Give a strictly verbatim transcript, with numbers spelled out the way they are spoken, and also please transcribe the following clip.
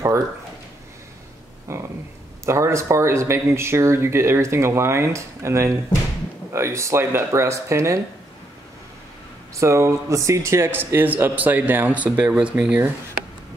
Part. Um, the hardest part is making sure you get everything aligned, and then uh, you slide that brass pin in. So the C T X is upside down, so bear with me here.